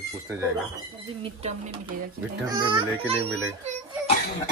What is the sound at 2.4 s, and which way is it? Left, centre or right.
A child's voice, centre.